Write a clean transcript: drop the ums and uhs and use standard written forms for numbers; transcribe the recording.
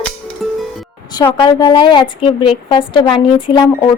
সকালবেলায় আজকে ব্রেকফাস্টে বানিয়েছিলাম।